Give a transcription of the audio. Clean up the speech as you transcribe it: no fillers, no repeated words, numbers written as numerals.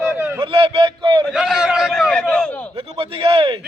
ಬರಲೇಬೇಕು ರಘುಪತಿಗೆ.